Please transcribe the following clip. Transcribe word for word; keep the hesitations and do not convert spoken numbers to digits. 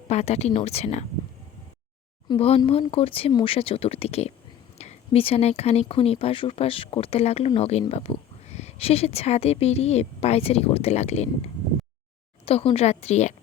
পাতাটি নড়ছে না। Von von করছে মশা চতুর্দিকে। বিছানায় খানিকক্ষণ এপাশ ওপাশ করতে লাগলো নগেনবাবু। শেষে ছাদে বেরিয়ে পায়চারি করতে লাগলেন। তখন রাত্রি এক।